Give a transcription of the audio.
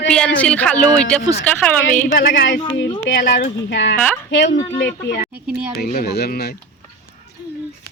আনছিল, খালো, এতিয়া ফুচকা খাম আমি। কিবা লগা হৈছিল তেল আৰু হিহা। হা? সেও নুতলে এতিয়া সেইখিনি আৰু। এইগিলা ভেজাল নাই।